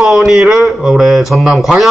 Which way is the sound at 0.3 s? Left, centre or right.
Centre.